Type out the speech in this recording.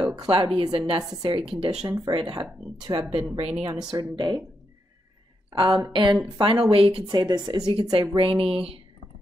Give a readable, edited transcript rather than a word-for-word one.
Cloudy is a necessary condition for it to have been rainy on a certain day. And final way you could say this is you could say rainy.